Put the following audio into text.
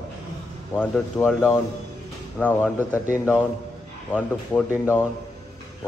1 to 12 down, 1 to 13 down, 1 to 14 down.